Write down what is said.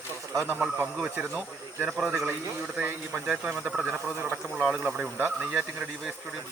അത് നമ്മൾ പങ്കുവച്ചിരുന്നു. ജനപ്രതിനിധികൾ, ഇവിടുത്തെ ഈ പഞ്ചായത്തുമായി ബന്ധപ്പെട്ട ജനപ്രതിനിധികളടക്കമുള്ള ആളുകൾ അവിടെയുണ്ട്. നെയ്യാറ്റിൻകര DYSPയുടെയും.